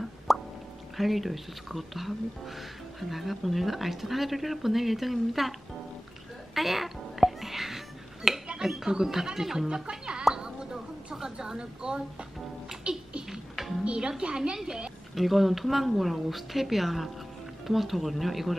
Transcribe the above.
할 일도 있어서 그것도 하고 하다가 오늘도 알찬 하루를 보낼 예정입니다. 아야! F급 박지 존맛. 아무도 훔쳐가지 않을걸. 이렇게 하면 돼. 이거는 토망고라고 스테비아 토마토거든요. 이거를.